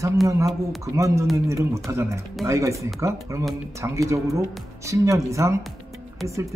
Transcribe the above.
3년 하고 그만두는 일은 못 하잖아요. 네. 나이가 있으니까. 그러면 장기적으로 10년 이상 했을 때.